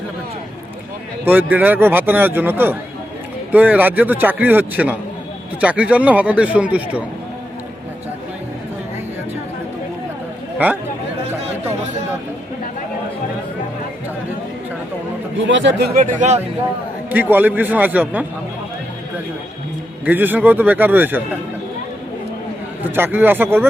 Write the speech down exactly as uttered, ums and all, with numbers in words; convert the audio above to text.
তো এই দেড় হাজার করে ভাতা নেওয়ার জন্য তো তো এ রাজ্যে তো চাকরি হচ্ছে না, তো চাকরি চান না ভাতা দিয়ে সন্তুষ্ট? হ্যাঁ, দু মাসে ঢুকবে। কি কোয়ালিফিকেশন আছে আপনার? গ্র্যাজুয়েশন করে তো বেকার রয়েছেন, তো চাকরির আশা করবেন?